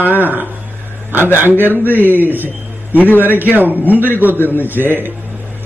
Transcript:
அந்த அங்கிருந்து இது வரைக்கும் முந்திரி கொத்து இருந்துச்சு.